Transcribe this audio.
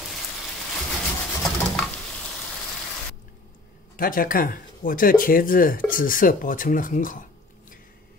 大家看，我这茄子紫色保存得很好。